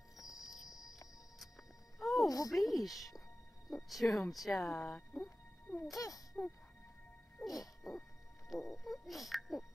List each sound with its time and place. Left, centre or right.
0.3 s music: centre
2.2 s speech: left
2.5 s speech: centre
5.9 s a child's voice: left
7.4 s hoot: left
8.5 s dog: centre